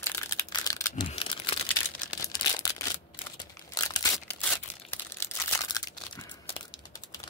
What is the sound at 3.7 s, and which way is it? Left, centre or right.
Crushing, centre.